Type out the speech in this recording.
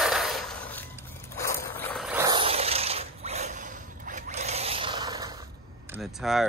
And the tire